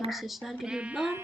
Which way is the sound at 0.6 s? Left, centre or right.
Centre.